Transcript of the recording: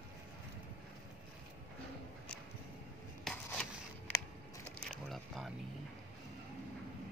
थोड़ा पानी।